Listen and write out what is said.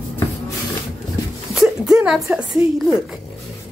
Then I tell, see, look.